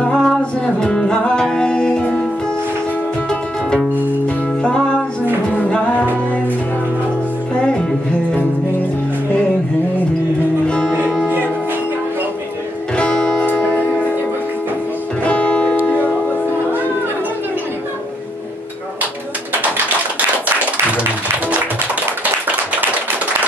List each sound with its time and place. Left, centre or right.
0.0 s music: centre
12.9 s music: centre
15.2 s music: left